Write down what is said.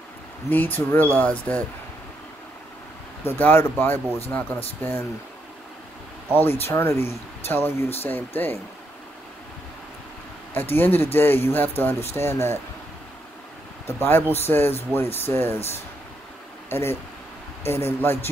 Need to realize that the God of the Bible is not going to spend all eternity telling you the same thing. At the end of the day, you have to understand that the Bible says what it says, and it like